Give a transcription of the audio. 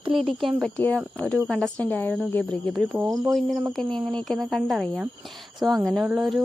ിരിക്കാൻ പറ്റിയ ഒരു കണ്ടസ്റ്റന്റ് ആയിരുന്നു ഗബ്രി. ഗബ്രി പോകുമ്പോൾ ഇനി നമുക്കിനി എങ്ങനെയൊക്കെയെന്ന് കണ്ടറിയാം. സോ അങ്ങനെയുള്ളൊരു.